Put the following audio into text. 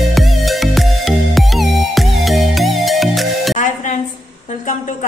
Hi friends, welcome to.